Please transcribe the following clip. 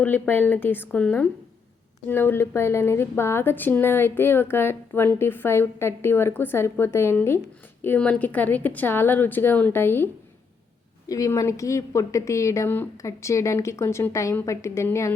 ఉల్లిపాయలను తీసుకుందాం. చిన్న ఉల్లిపాయలు అనేది బాగా చిన్నవి అయితే ఒక 25-30 వరకు సరిపోతాయండి. ఇవి మనకి కర్రీకి చాలా రుచిగా ఉంటాయి. ఇవి మనకి పొట్టు తీయడం, కట్ చేయడానికి కొంచెం టైం పట్టిద్దండి.